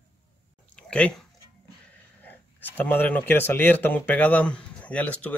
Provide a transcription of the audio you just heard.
Ok. Esta madre no quiere salir, está muy pegada. Ya le estuve.